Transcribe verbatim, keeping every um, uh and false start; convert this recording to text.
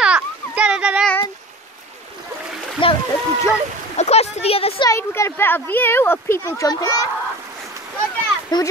Da-da-da-da. Now, if we jump across to the other side, we get a better view of people jumping. And we're